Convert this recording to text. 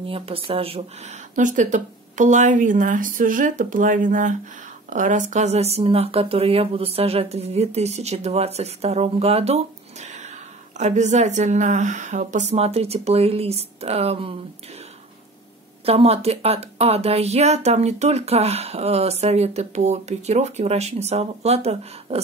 Не посажу. Потому что это половина сюжета, половина рассказа о семенах, которые я буду сажать в 2022 году. Обязательно посмотрите плейлист «Томаты от А до Я». Там не только советы по пикировке, выращиванию салата,